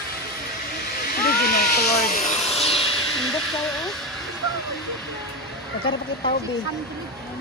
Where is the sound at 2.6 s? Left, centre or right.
Left.